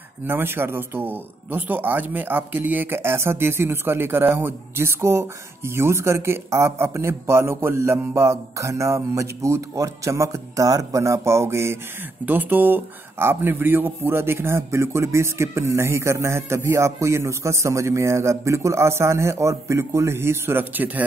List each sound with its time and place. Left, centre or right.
0.3 s speech: right
12.3 s speech: right